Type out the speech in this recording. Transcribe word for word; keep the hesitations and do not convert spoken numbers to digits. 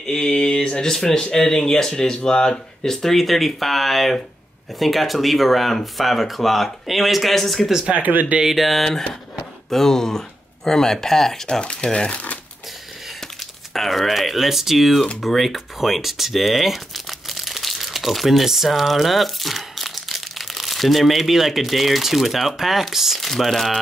Is I just finished editing yesterday's vlog. It's three thirty-five. I think I have to leave around five o'clock. Anyways, guys, let's get this pack of the day done. Boom. Where are my packs? Oh, here they are. All right, let's do Breakpoint today. Open this all up. Then there may be like a day or two without packs, but uh,